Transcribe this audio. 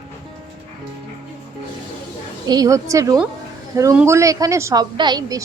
এই হচ্ছে রুম। রুমগুলো এখানে সবটাই বেশ।